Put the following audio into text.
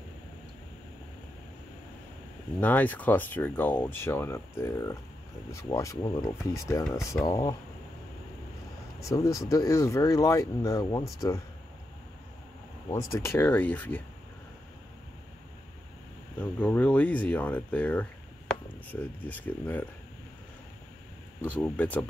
Nice cluster of gold showing up there. I just washed one little piece down I saw. So this is very light and wants to carry if you don't go real easy on it there. So just getting that those little bits of